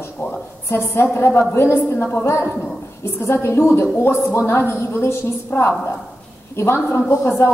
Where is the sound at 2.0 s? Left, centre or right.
Left.